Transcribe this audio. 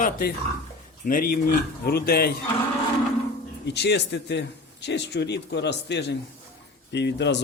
На рівні грудей і чистити. Чищу рідко, раз в тиждень, пів відра.